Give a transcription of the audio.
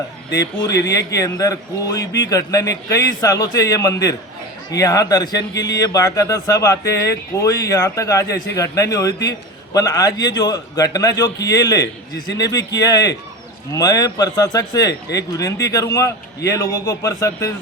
देपुर area के अंदर कोई भी घटना नहीं, कई सालों से ये मंदिर यहाँ दर्शन के लिए बाकायदा सब आते हैं, कोई यहाँ तक आज ऐसी घटना नहीं हुई थी। पर आज ये जो घटना जो किए ले, जिसने भी किया है, मैं प्रशासक से एक विनती करूँगा, ये लोगों को ऊपर सख्त।